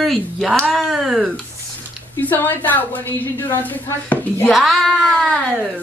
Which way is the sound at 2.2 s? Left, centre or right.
Left.